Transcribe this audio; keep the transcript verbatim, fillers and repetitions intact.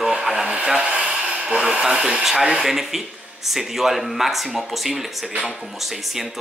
A la mitad. Por lo tanto, el Child Benefit se dio al máximo posible, se dieron como seiscientos.